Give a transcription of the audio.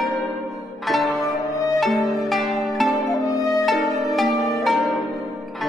(no speech)